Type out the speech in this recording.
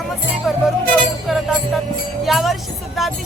ग्रामस्थ भरभरून कौतुक करत असतात. यावर्षी सुद्धा.